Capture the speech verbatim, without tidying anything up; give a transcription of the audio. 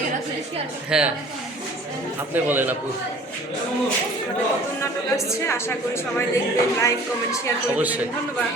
হ্যাঁ, আপনি বলেন আপু। আমাদের নতুন নাটক আসছে, আশা করি সবাই দেখবেন, like, comment, share করে অবশ্যই। দিবেন। ধন্যবাদ।